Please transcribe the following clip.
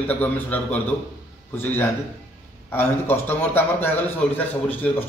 ତାକୁ ଆମେ short out କରିଦେଉ, ଖୁସିକି ଯାଆନ୍ତି। ଆଉ ଏମିତି କଷ୍ଟମର ତ ଆମର କହିବାକୁ ଗଲେ ଓଡ଼ିଶାର ସବୁ ଡିଷ୍ଟ୍ରିକ୍ଟର।